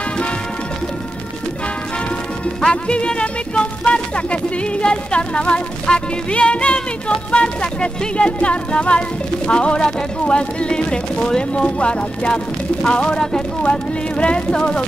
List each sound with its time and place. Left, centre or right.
2.7 s speech: left